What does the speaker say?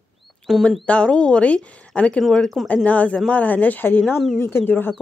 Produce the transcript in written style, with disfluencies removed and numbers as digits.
ومن الضروري أنا كنوريكم انها زعما راها ناجحة لينا ملي كنديروها.